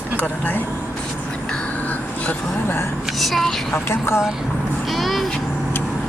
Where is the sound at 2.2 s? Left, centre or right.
Left.